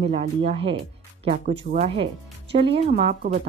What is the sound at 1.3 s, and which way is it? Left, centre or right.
Speech, right.